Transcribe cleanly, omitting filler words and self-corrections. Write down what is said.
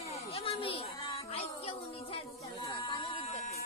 ए मामी, आई क्यों नहीं झाड़ पानी।